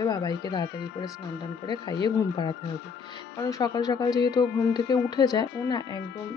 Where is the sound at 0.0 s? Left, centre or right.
Centre.